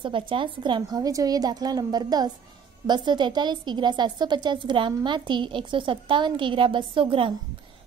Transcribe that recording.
50 ગ્રામ. હવે જોઈએ દાખલા નંબર 10. 243 કિગ્રા 750 ગ્રામમાંથી 157 કિગ્રા 200 ગ્રામ.